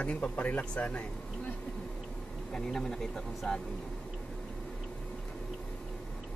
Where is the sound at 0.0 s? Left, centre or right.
Centre.